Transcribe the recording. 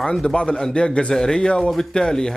عند بعض الأندية الجزائرية، وبالتالي.